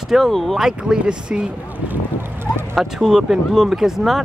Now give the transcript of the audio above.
Still likely to see a tulip in bloom because not